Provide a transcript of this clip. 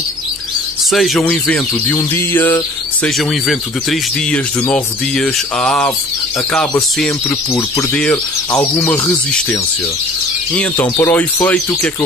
Seja um evento de um dia, seja um evento de 3 dias, de 9 dias, a ave acaba sempre por perder alguma resistência. E então, para o efeito, o que é que eu